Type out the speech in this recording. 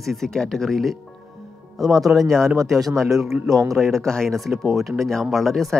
cc കാറ്റഗറിയിൽ. അതുമാത്രമല്ല ഞാനും അത്യാവശ്യം നല്ലൊരു ലോങ് റൈഡൊക്കെ ഹൈനസിൽ പോയിട്ടുണ്ട്. ഞാൻ വളരെ